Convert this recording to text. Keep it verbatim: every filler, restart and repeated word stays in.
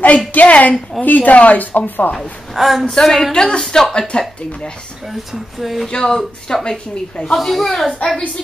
Again, he Again. dies on five. And So we're gonna stop attempting this. thirty-three. Joe, stop making me play Have you five. realised every single